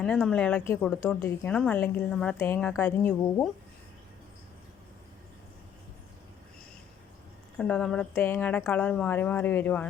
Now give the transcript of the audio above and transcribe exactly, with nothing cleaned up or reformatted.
നമ്മൾ ഇളക്കി കൊടുത്തോണ്ടിരിക്കണം, അല്ലെങ്കിൽ നമ്മുടെ തേങ്ങ കരിഞ്ഞു പോകും. കണ്ടോ, നമ്മുടെ തേങ്ങയുടെ കളർ മാറി മാറി വരുവാണ്.